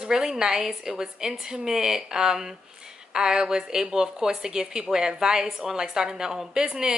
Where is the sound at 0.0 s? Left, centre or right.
Centre.